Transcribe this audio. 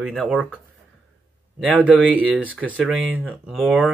Network. Now WWE is considering more.